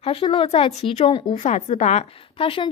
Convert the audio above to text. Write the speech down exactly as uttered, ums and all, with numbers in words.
还是乐在其中无法自拔。他甚。